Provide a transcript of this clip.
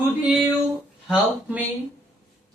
Could you help me?